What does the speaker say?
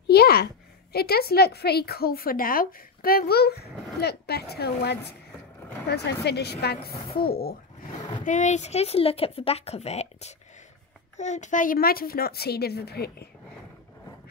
Yeah, it does look pretty cool for now, but it will look better once I finish bag 4. Anyways, here's a look at the back of it. And you might have not seen in the